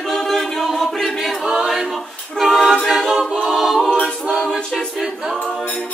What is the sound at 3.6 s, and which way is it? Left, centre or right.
Music, centre.